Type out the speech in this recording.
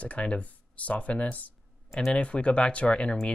to kind of soften this. And then if we go back to our intermediate